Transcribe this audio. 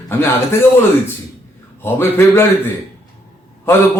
আমি আগে থেকে বলে দিচ্ছি, হবে ফেব্রুয়ারিতে, হয়তো।